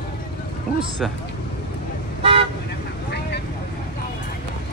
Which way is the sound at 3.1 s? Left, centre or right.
Left.